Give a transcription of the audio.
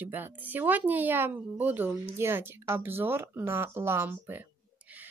Ребят, сегодня я буду делать обзор на лампы.